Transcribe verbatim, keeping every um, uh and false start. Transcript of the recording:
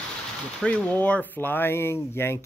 The pre-war Flying Yankee.